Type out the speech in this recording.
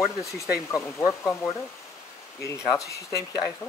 Dit systeem kan ontworpen kan worden. Irrigatiesysteempje eigenlijk.